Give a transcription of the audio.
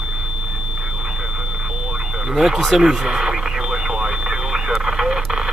Il y en a un qui s'amuse là.